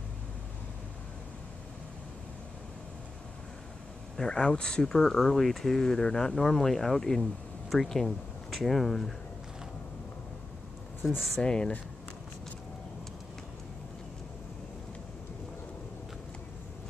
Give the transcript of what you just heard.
They're out super early too. They're not normally out in freaking June. It's insane.